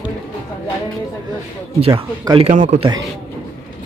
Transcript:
যা, কালিকামা কোথায়?